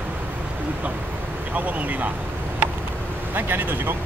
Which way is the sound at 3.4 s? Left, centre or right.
Right.